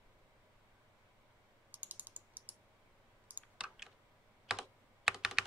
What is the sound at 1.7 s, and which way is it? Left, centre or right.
Typing, right.